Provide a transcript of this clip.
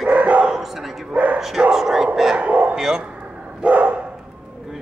I get close and I give a little check straight back. Heel. Good.